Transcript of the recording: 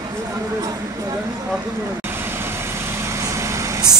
(no speech)